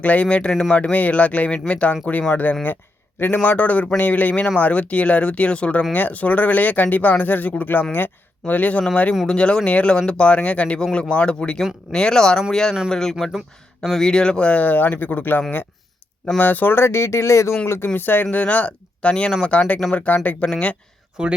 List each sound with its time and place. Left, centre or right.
0.0 s a man's voice: left
9.2 s speech: centre; by 17.5 s left
17.7 s speech: left
21.2 s speech: centre